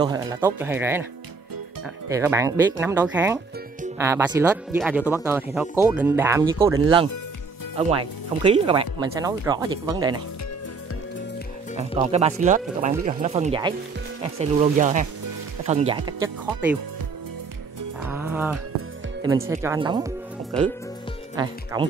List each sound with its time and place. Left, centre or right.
0.0 s speech: centre
2.0 s speech: centre
7.7 s speech: centre
11.7 s speech: centre
18.1 s music: centre
19.2 s speech: centre
21.4 s speech: centre